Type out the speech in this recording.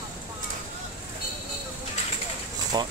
好。